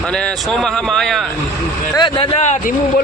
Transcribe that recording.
અને ચોમાસામાં અહીંયા, એ દાદા, ધીમું બોલ.